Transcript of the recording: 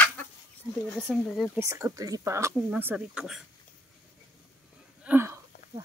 Sandali, sandali, piskot. Pa ako masarikos. Ah.